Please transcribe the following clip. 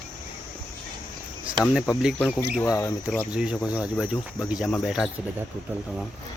સામને પબ્લિક પણ ખૂબ જોવા આવે મિત્રો. આપ જોઈ શકો છો, આજુબાજુ બગીચામાં બેઠા જ છે બધા ટોટલ તમામ.